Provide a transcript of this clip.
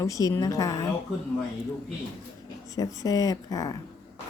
ลูกชิ้นนะคะ แล้วขึ้นใหม่ลูกพี่ แซ่บๆค่ะ